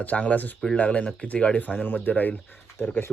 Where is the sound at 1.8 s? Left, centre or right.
Left.